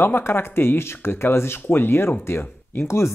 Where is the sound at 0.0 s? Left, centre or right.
Left.